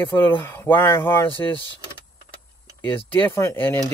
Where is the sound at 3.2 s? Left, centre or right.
Centre.